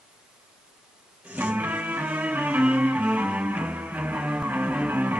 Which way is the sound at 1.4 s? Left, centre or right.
Right.